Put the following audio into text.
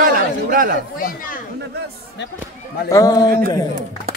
Ok.